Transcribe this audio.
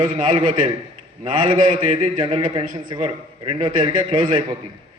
రోజు 4వ తేదీ, 4వ తేదీ జనరల్గా పెన్షన్స్ ఇవ్వరు, 2వ తేదీకే క్లోజ్ అయిపోతుంది.